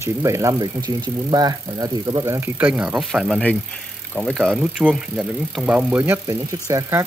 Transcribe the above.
975 709 943. Ngoài ra thì các bác đăng ký kênh ở góc phải màn hình, có với cả nút chuông nhận được những thông báo mới nhất về những chiếc xe khác.